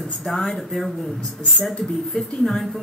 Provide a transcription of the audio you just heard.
Died of their wounds is said to be 59 from.